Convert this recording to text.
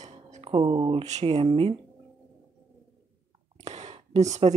Kulci ammin. Bennesba.